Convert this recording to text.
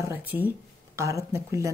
قارتنا كلها.